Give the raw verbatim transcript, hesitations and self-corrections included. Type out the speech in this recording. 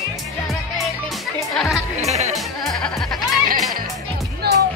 No.